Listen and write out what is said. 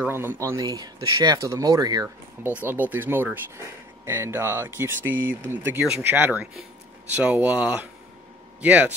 On the shaft of the motor here, on both these motors, and keeps the gears from chattering. So yeah,